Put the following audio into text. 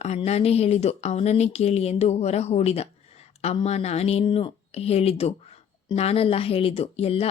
ಅಣ್ಣನೇ ಹೇಳಿದ್ದು, ಅವನನ್ನೇ ಕೇಳಿ ಎಂದು ಹೊರ ಓಡಿದ. ಅಮ್ಮ, ನಾನೇನು ಹೇಳಿದ್ದು? ನಾನಲ್ಲ ಹೇಳಿದ್ದು, ಎಲ್ಲ.